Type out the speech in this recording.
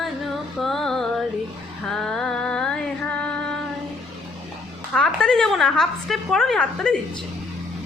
করে হায় হায়। হাততালি দেবো না, হাফ স্টেপ করো, আমি হাততালি দিচ্ছি।